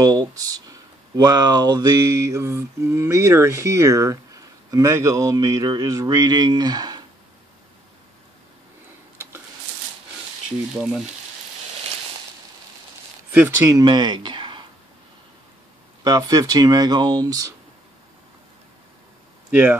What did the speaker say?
Volts, while the meter here, the megaohm meter, is reading, gee, bummin', 15 meg. About 15 mega ohms. Yeah,